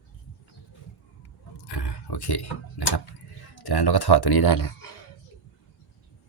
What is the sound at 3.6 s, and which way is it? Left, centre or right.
Speech, left.